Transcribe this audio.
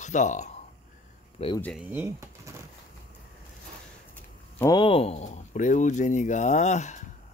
크다. 브레우제니. 브레우제니가.